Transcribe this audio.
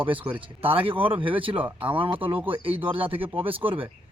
প্রবেশ করেছে। তারা কি কখনো ভেবেছিল আমার মতো লোকও এই দরজা থেকে প্রবেশ করবে?